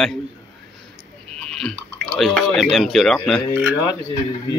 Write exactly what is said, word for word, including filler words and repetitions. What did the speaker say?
Ôi, em em chưa rót nữa. Đó.